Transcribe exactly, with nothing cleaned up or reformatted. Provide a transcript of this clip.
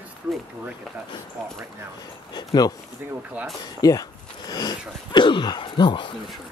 Just threw a brick at that spot right now. No. You think it will collapse? Yeah. Let me try. No. Let me try.